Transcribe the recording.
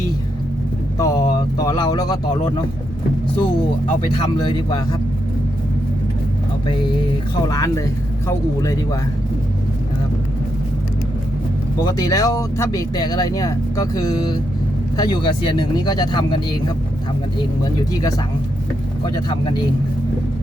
ต่อเราแล้วก็ต่อรถเนาะ สู้เอาไปทำเลยดีกว่าครับ เอาไปเข้าร้านเลย เข้าอู่เลยดีกว่า นะครับ ปกติแล้วถ้าเบรกแตกอะไรเนี่ยก็คือถ้าอยู่กับเสียหนึ่งนี่ก็จะทำกันเองครับทำกันเองเหมือนอยู่ที่กระสัง ก็จะทำกันเอง